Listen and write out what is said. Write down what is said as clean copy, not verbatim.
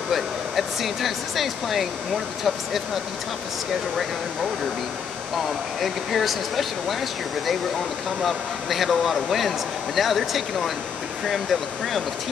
But at the same time, Cincinnati's playing one of the toughest, if not the toughest schedule right now in roller derby. In comparison, especially to last year where they were on the come up and they had a lot of wins, but now they're taking on the creme de la creme of